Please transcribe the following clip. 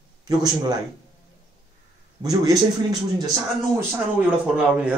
यो क्वेसनको लागि। बुझ्यौ? यसरी फिलिङ्स बुझिन्छ। सानो सानो एउटा फर्मुला पनि।